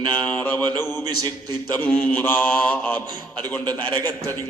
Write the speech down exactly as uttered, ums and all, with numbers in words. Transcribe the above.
അതുകൊണ്ട് നരകത്തെ.